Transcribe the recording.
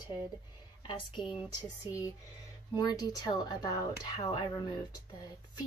Asking to see more detail about how I removed the feet.